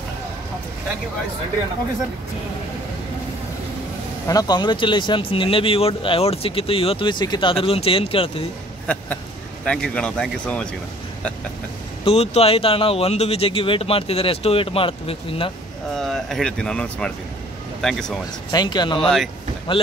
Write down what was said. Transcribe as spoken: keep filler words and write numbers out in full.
Thank you guys. Okay sir. ಅಣ್ಣ, congratulations. ನಿನ್ನೆ B award award ಸಿಕ್ಕಿತ್ತು, ಇವತ್ತು ಬಿ ಸಿಕ್ಕಿತ್ತು. ಅದ್ರದ್ದೊಂದು ಏನು ಕೇಳ್ತೀವಿ? Thank you ಕಣ, thank you so much ಕಣ. ಟೂತು ಆಯ್ತು ಅಣ್ಣ, ಒಂದು ಬಿ ಜಗ್ಗಿ ವೇಟ್ ಮಾಡ್ತಿದ್ದಾರೆ. ಎಷ್ಟು ವೇಟ್ ಮಾಡ್ಬೇಕು ಇನ್ನು? ಆ, ಹೇಳ್ತೀನಿ, ಅನೌನ್ಸ್ ಮಾಡ್ತೀನಿ. Thank you so much. Thank you ಅಣ್ಣ. Bye. ಮಲ್ಲೆ.